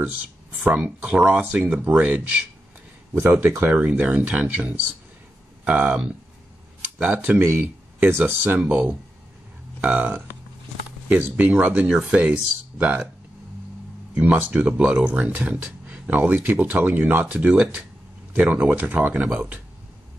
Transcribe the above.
From crossing the bridge without declaring their intentions. That to me is a symbol, is being rubbed in your face that you must do the blood over intent. Now, all these people telling you not to do it, they don't know what they're talking about.